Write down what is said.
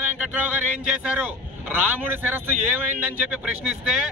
వెంకట్రావు గారు ఏం చేశారు? రాముడి శిరస్సు ఏమైందని చెప్పి ప్రశ్నిస్తే.